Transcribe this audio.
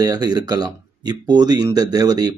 இருக்கலாம். இப்போது இந்த தேவதையை.